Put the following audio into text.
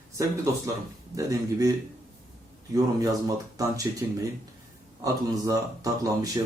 Sevgili dostlarım, dediğim gibi yorum yazmaktan çekinmeyin. Aklınıza takılan bir şey